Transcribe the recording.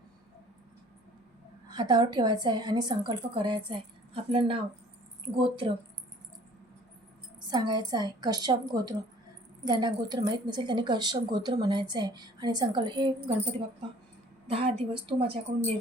हातावर ठेवायचं आहे आणि संकल्प करायचा आहे. आपलं नाव, गोत्र सांगायचं आहे. कश्यप गोत्र. ज्यांना गोत्र माहीत नसेल त्यांनी कश्यप गोत्र म्हणायचं आहे आणि संकल्प, हे गणपती बाप्पा, 10 दिवस तू माझ्याकडून.